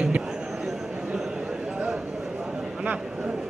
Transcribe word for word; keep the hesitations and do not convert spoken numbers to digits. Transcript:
అన్నా.